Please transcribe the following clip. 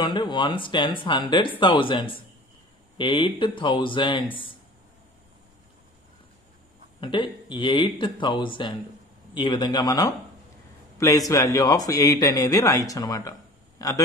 చూడండి, ones, tens, hundreds, thousands, 8 thousands అంటే 8,000. ఈ విధంగా మనం place value of 8 అనేది రాయొచ్చు అనమాట. అర్థం.